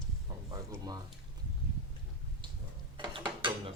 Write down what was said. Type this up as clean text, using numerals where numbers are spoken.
อุ้มไปอุ้มมา ต้มแล้ว